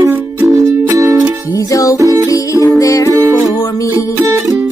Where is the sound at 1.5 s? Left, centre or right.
Left.